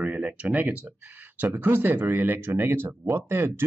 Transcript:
Electronegative. So because they're very electronegative, what they're